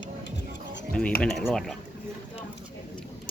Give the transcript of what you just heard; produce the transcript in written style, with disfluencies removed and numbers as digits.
ไม่หนีไปไหนรอดหรอก